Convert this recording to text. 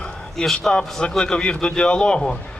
І штаб закликав їх до діалогу.